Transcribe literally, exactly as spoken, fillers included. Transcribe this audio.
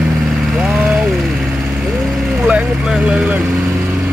ว้าว โอ้แรงแรงแรงแรง